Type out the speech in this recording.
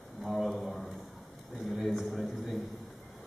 Moral or thing it is, but I do think.